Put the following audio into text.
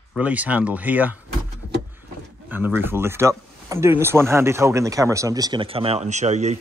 Release handle here, and the roof will lift up. I'm doing this one-handed holding the camera, so I'm just going to come out and show you.